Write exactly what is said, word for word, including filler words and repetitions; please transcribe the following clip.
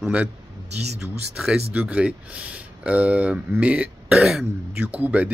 On a dix, douze, treize degrés. Euh, mais du coup, bah,